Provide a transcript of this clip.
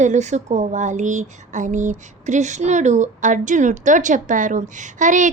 తెలుసుకోవాలి అని కృష్ణుడు అర్జునుడితో చెప్పారు. హరే.